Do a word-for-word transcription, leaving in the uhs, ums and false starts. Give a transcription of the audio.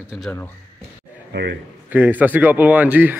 In general. All right. Okay, Sat Sri Akal Bhalwan ji.